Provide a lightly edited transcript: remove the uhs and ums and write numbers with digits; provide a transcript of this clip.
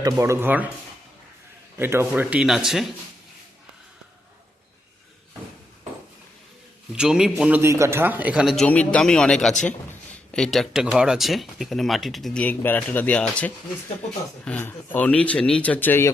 একটা বড় ঘর, এটা ওপরে টিন আছে। জমি 1.75 কাঠা, এখানে জমির দামই অনেক আছে। এইটা একটা ঘর আছে, এখানে মাটি টাটি দিয়ে বেড়া টেরা দেওয়া আছে। হ্যাঁ, ও নিচে হচ্ছে ইয়ে।